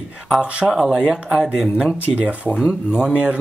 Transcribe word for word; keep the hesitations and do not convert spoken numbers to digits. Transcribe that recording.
Ақша алаяқ әдемнің телефонын номерін.